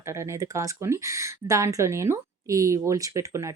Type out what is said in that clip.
అనేది కాసుకొని దాంట్లో నేను ఈ ఒలిచి పెట్టుకున్న.